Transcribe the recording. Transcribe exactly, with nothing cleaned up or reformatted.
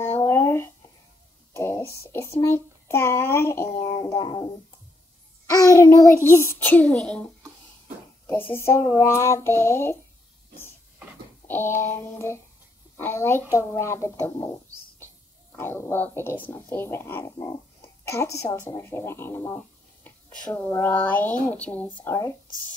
Flower. This is my dad, and um, I don't know what he's doing. This is a rabbit, and I like the rabbit the most. I love it. It's my favorite animal. Cat is also my favorite animal. Drawing, which means arts.